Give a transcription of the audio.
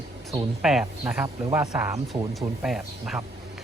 08 นะครับ หรือว่า 3008 นะครับ